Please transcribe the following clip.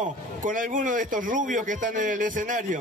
Con algunos de estos rubios que están en el escenario.